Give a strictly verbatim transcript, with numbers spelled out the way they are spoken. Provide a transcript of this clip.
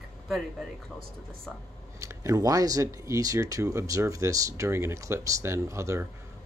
very, very close to the sun. And why is it easier to observe this during an eclipse than other